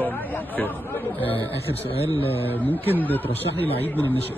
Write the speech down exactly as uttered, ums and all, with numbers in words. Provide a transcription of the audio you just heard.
خير. آه، آخر سؤال، آه، ممكن ترشح لي لعيب من الناشئين؟